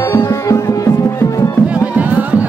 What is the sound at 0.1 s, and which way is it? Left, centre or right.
Music, left.